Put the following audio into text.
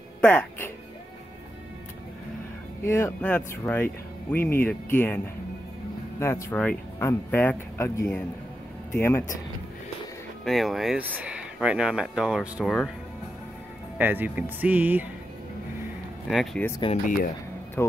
Back. Yeah, that's right. We meet again. That's right. I'm back again. Damn it. Anyways, right now I'm at Dollar Store. As you can see. And actually, it's going to be a total.